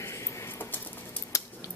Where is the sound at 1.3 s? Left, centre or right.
Left.